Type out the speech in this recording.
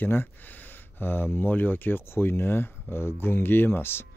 Mol yoki qo'yni go'ngi emas.